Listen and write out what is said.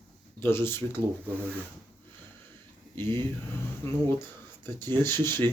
Даже светло в голове. И, ну вот, такие ощущения.